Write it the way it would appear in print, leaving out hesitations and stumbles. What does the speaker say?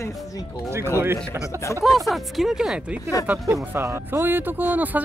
人口多めなんで。そこをさ突き抜けないといくら経ってもさ、そういうところの差。